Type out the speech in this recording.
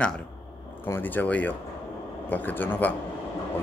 Come dicevo io qualche giorno fa.